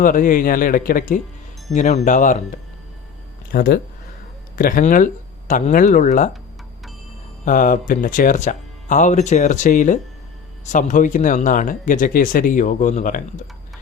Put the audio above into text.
പറഞ്ഞു കഴിഞ്ഞാൽ ഇടയ്ക്കിടയ്ക്ക് ഇങ്ങനെ ഉണ്ടാവാറുണ്ട്. അത് ഗ്രഹങ്ങൾ തങ്ങളിലുള്ള പിന്നെ ചേർച്ച, ആ ഒരു ചേർച്ചയിൽ സംഭവിക്കുന്ന ഒന്നാണ് ഗജകേസരി യോഗം എന്ന് പറയുന്നത്.